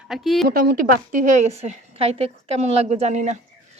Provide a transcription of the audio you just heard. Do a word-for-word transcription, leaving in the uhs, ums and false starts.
আর কি মোটামুটি বাড়তি হয়ে গেছে, খাইতে কেমন লাগবে জানি না।